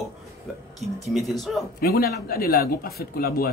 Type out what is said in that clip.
Ki mete l sou yo. Men kounye a n ap gade la, gon pafèt kolaborasyon.